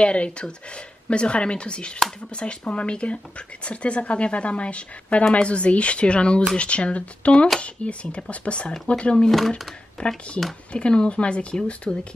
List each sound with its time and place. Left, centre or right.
0.0 s speech: left
10.7 s speech: left